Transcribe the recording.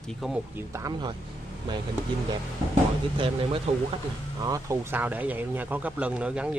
Chỉ có 1,8 triệu thôi. Màn hình zin đẹp. Rồi tiếp theo đây mới thu của khách này. Đó, thu sao để vậy luôn nha, có gấp lưng nữa gắn.